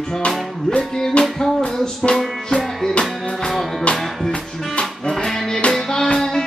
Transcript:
Tone Ricky Ricardo sport jacket and an autographed picture of Andy Devine.